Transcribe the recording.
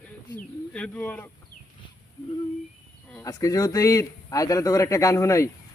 ঈদ মুবারক। আজকে যেহেতু ঈদ, আয় তাহলে তোকে একটা গান শোনাই।